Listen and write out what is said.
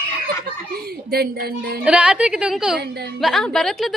Done done done. రాత్రికి దుంకు. భరత్లో.